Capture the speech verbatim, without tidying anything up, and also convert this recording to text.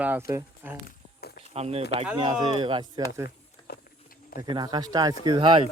আছে সামনে, বাইক নিয়ে আছে, বাইক আছে। দেখেন আকাশটা আজকে ভাই।